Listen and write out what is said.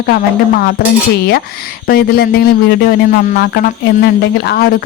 Comment മാത്രം ചെയ്യുക. ഇപ്പോൾ ഇതിലെന്തെങ്കിലും വീഡിയോ ഇനി നന്നാക്കണം എന്നുണ്ടെങ്കിൽ ആ ഒരു